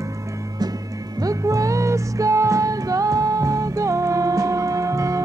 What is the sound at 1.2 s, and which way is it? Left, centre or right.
Music, right.